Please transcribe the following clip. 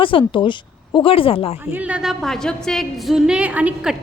असंतोष उघड झाला आहे. अनिल दादा, भाजपचे एक जुने आणि कट्टर.